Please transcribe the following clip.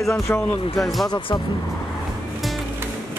Anschauen und ein kleines Wasser zapfen.